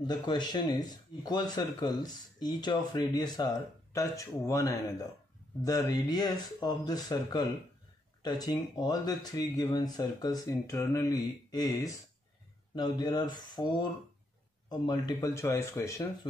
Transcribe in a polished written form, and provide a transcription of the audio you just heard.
The question is, equal circles each of radius r touch one another. The radius of the circle touching all the three given circles internally is. Now there are four multiple choice questions.